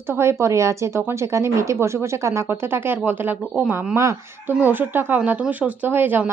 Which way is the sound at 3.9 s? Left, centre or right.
Right.